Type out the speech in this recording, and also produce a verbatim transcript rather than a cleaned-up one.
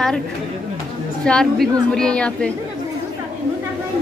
Shark shark भी घूम रही है यहाँ पे।